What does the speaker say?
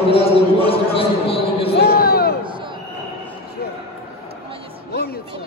Красным поясом за балл. Умница.